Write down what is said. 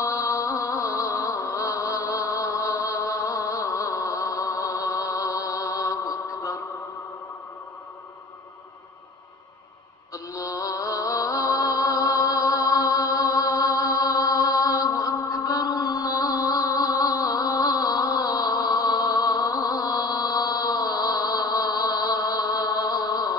الله أكبر. الله أكبر.